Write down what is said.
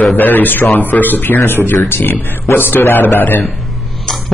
A very strong first appearance with your team. What stood out about him?